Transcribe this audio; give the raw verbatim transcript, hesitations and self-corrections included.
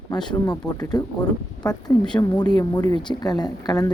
மஷ்ரூமை போட்டுட்டு ஒரு பத்து நிமிஷம் மூடியை மூடி வச்சு கல கலந்து.